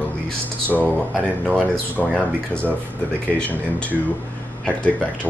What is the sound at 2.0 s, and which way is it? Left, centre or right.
Speech, centre.